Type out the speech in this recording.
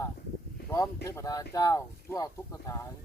พร้อมเทพดาเจ้าทั่วทุกสถาน